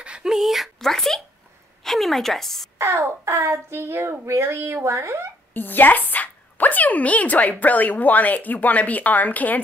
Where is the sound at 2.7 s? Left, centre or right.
Right.